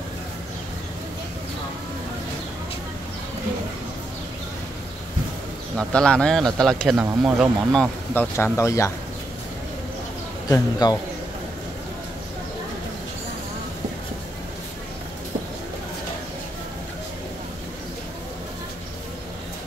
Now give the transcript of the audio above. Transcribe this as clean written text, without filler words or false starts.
Là ta là nữa là ta là khen là mà mua rau món nó đau chán đau giả cần cầu.